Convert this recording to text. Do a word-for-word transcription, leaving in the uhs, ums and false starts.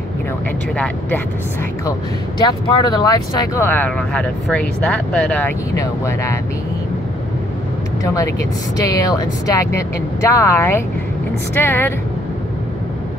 You know, enter that death cycle. Death part of the life cycle. I don't know how to phrase that, but uh, you know what I mean. Don't let it get stale and stagnant and die. Instead,